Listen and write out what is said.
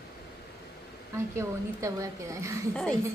Ay, qué bonita voy a quedar. Ay,